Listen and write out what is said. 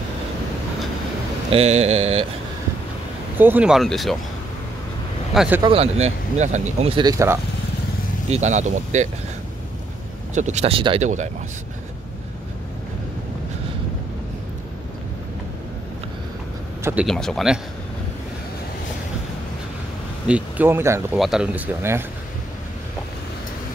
甲府にもあるんですよ。せっかくなんでね、皆さんにお見せできたらいいかなと思って、ちょっと来た次第でございます。ちょっと行きましょうかね。陸橋みたいなとこ渡るんですけどね。